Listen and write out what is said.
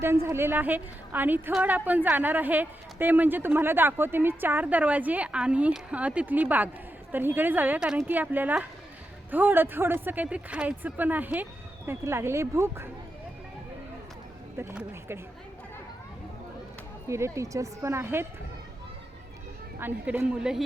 उद्यान झालेलं आहे आणि थर्ड आपण जाणार आहे ते म्हणजे तुम्हाला दाखवते मी चार दरवाजे आणि तिथली बाग. तर इकडे जाऊया, कारण की आपल्याला थोडं थोडंसं काहीतरी खायचं पण आहे, नाही लागले भूक. तर हे बघा, इकडे टीचर्स पण आहेत आणि इकडे मुलंही.